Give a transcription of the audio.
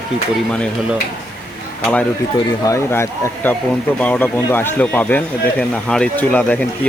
কি পরিমাণের হলো কালাই রুটি তৈরি হয়। রাত 1টা পর্যন্ত 12টা পর্যন্ত আসলেও পাবেন। দেখেন হাঁড়ির চুলা, দেখেন কি।